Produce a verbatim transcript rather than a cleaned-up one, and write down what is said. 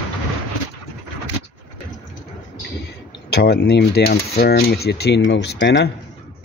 Tighten them down firm with your ten mil spanner.